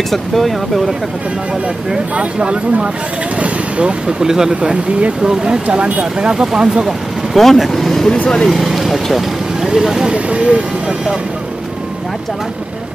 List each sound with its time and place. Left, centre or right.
0.1 s speech: centre
2.1 s speech: right
3.3 s vehicle: right
4.2 s speech: centre
7.3 s speech: centre
8.5 s speech: centre
10.0 s speech: right